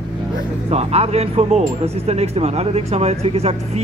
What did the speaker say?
So, Adrien Fourmaux, das ist der nächste Mann. Allerdings haben wir jetzt, wie gesagt,